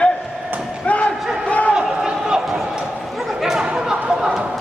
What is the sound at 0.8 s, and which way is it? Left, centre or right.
Battle cry, left.